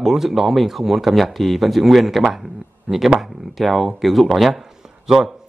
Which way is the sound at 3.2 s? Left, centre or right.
Centre.